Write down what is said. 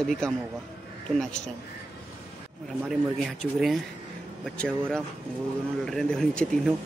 तभी काम होगा, तो नेक्स्ट टाइम। और हमारे मुर्गे यहाँ चुग रहे हैं, बच्चा हो रहा, वो दोनों लड़ रहे हैं, देखो नीचे तीनों।